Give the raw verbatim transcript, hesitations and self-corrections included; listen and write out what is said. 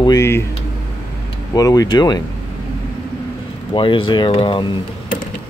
We, what are we doing? Why is there um?